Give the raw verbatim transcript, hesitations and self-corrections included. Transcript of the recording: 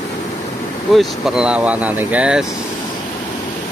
Wis perlawanan nih guys.